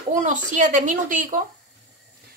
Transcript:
Unos 7 minuticos.